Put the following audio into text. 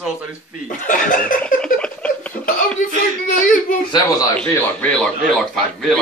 Sauce on his feet. How the fuck did I get That was like vlog, vlog, vlog time, vlog.